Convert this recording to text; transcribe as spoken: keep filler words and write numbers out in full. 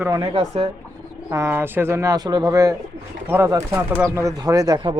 অনেক আছে, সেজন্য আসলে ভাবে ধরা যাচ্ছে না, তবে আপনাদের ধরে দেখাবো।